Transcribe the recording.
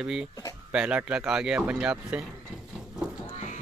अभी पहला ट्रक आ गया पंजाब से।